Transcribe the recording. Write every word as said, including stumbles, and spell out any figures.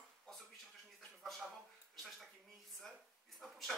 Osobiście, chociaż nie jesteśmy Warszawą, że też takie miejsce jest nam potrzebne.